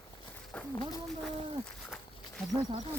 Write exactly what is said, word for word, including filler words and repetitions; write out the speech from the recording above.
ಹೊಡೆದು ಒಂದು ಹದಿನೈದು ಸಾಕು.